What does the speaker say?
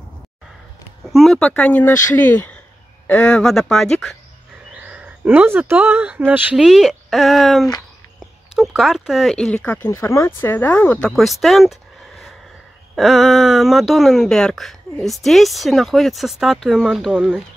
Мы пока не нашли водопадик, но зато нашли ну, карта или как информация, да, вот такой стенд. Мадонненберг. Здесь находится статуя Мадонны.